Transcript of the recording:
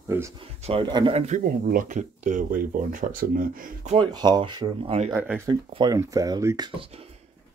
Side, and people look at the Wavebird tracks and they're quite harsh, and I think quite unfairly, because